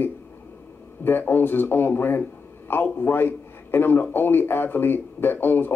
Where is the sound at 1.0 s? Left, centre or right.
Left.